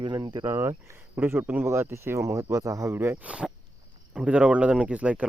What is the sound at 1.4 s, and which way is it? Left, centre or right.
Speech, right.